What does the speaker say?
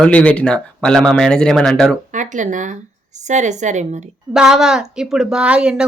Leave పెట్టినా మళ్ళీ మా మేనేజర్ ఏమని అంటారు. అట్లనా, సరే సరే మరి. బావా, ఇప్పుడు బాగా ఎండ.